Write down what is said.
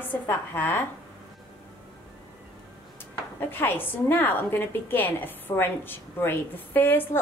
Of that hair. Okay, so now I'm going to begin a French braid. The first little